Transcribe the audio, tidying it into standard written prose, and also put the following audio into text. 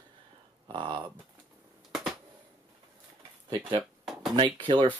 Picked up Night Killer.